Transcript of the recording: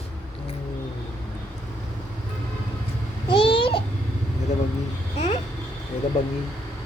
ഏതാ ഭംഗി? ഏതാ ഭംഗി?